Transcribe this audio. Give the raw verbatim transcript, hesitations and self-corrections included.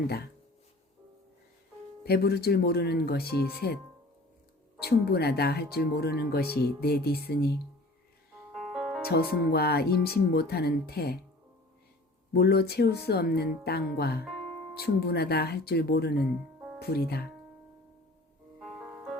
배부를 줄 모르는 것이 셋, 충분하다 할 줄 모르는 것이 넷 있으니 저승과 임신 못하는 태, 물로 채울 수 없는 땅과 충분하다 할 줄 모르는 불이다.